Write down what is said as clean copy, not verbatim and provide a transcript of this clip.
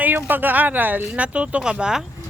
Yung pag-aaral, natuto ka ba?